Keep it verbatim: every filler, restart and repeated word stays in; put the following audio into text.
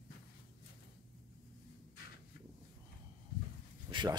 Or should I